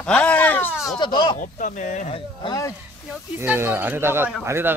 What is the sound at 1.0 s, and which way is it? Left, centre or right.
Speech, left.